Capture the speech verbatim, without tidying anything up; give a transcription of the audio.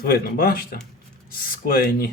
Видно, бачите? Склеєні.